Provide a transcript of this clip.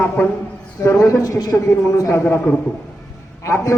आपण सर्वजण शिक्षक दिन म्हणून साजरा करतो. आपल्या.